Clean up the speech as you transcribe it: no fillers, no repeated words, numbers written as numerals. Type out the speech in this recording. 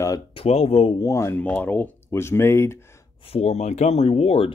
1201 model was made for Montgomery Ward.